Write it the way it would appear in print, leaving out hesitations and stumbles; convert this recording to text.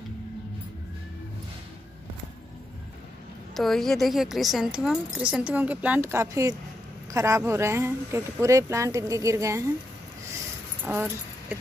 तो ये देखिए क्रिसेंथेमम के प्लांट काफ़ी ख़राब हो रहे हैं क्योंकि पूरे प्लांट इनके गिर गए हैं और।